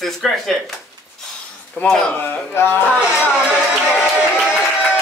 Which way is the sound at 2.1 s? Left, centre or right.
Left.